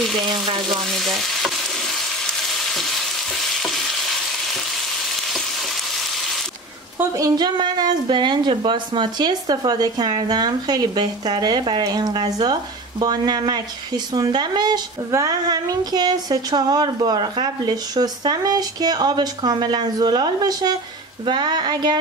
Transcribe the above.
به این غذا می‌ده. خب اینجا من از برنج باسماتی استفاده کردم، خیلی بهتره برای این غذا. با نمک خیسوندمش و همین که 3-4 بار قبلش شستمش که آبش کاملا زلال بشه و اگر